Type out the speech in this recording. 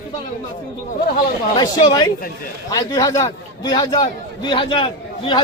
2200 ভাই, 2000, 2000, 2000, 2000।